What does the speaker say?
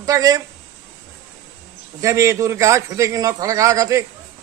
Devi Durga সুতীক্ষ্ণ খড়গাঘাতে।